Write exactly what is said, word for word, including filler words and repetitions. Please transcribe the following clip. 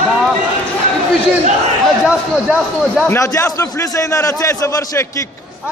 Да. И движи надясно, надясно, надясно. Надясно влиза и на ръце, завършва кик.